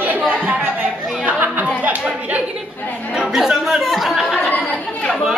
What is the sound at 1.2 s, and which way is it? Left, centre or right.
Chatter, right.